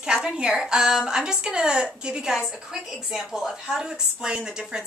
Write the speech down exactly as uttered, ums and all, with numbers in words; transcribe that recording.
Catherine here. Um, I'm just going to give you guys a quick example of how to explain the difference.